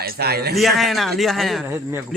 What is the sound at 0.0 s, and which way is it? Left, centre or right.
Speech, right.